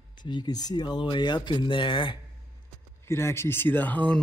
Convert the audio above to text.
So you can see all the way up in there. You could actually see the hone